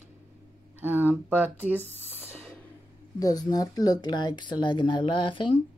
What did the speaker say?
But this does not look like Selaginella, I think.